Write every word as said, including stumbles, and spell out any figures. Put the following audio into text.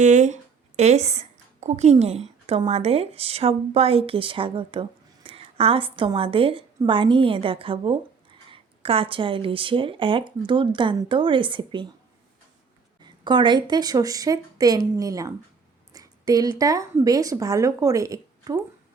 K S কুকিংয়ে তোমাদের সবাইকে স্বাগত। আজ তোমাদের বানিয়ে দেখাবো কাঁচা ইলিশের এক দুর্দান্ত রেসিপি। কড়াইতে সর্ষের তেল নিলাম। তেলটা বেশ ভালো করে একটু।